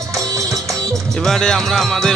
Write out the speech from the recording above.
এবারে আমরা আমাদের।